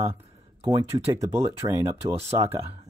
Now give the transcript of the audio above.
Going to take the bullet train up to Osaka.